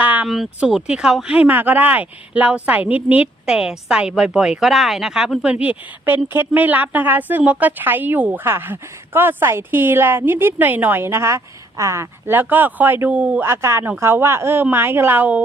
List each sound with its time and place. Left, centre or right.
0.0 s a sound: right
0.3 s speech: centre
3.4 s a woman's voice: centre
13.4 s speech: right